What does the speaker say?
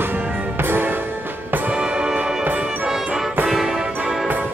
(no speech)